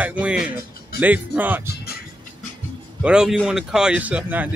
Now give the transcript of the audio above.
Wings, Lakefronts, whatever you want to call yourself nowadays.